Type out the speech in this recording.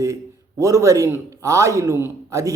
ஒருவரின் ஆயுளும் அதிக.